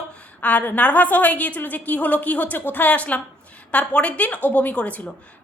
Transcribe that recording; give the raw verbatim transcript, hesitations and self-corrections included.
আর নার্ভাসও হয়ে গিয়েছিল যে কি হলো, কি হচ্ছে, কোথায় আসলাম। তার পরের দিন ও বমি করেছিল।